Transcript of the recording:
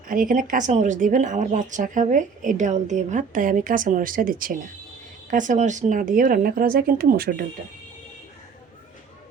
আর এখানে কাঁচামরিচ দিবেন, আমার বাচ্চা খাবে এই ডাউল দিয়ে ভাত, তাই আমি কাঁচামরিচটা দিচ্ছি না। কাঁচামরিচ না দিয়েও রান্না করা যায় কিন্তু মসুর ডালটা।